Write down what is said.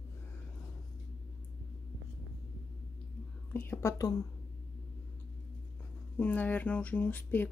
Я потом, наверное, уже не успею.